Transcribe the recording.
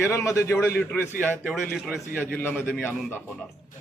केरळमध्ये जेवढे लिटरसी आहे तेवढे लिटरसी या जिल्ह्यामध्ये मी आणून दाखवणार.